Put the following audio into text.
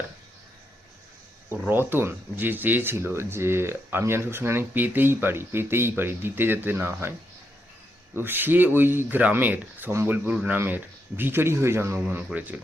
রতন যে চেয়েছিল যে আমি যেন সবসময় পেতেই পারি, পেতেই পারি, দিতে যেতে না হয়, তো সে ওই গ্রামের, সম্বলপুর গ্রামের ভিখারি হয়ে জন্মগ্রহণ করেছিল।